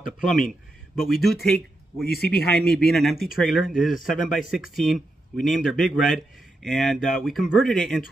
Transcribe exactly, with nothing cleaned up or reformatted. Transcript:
The plumbing. But we do take what you see behind me being an empty trailer. This is seven by sixteen. We named her Big Red, and uh, we converted it into